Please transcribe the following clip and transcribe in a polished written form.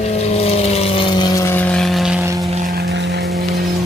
(no speech)